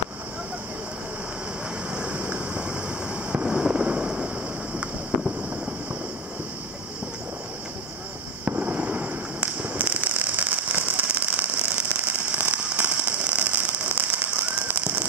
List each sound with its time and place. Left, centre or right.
2.0 s a sound: right
3.4 s fireworks: right
8.5 s fireworks: right